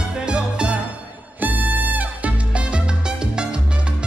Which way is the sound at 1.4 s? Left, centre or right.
Right.